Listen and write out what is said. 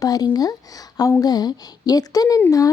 பாருங்க, அவங்க எத்தனை நாள்.